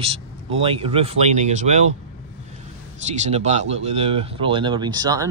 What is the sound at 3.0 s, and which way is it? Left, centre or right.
Speech, right.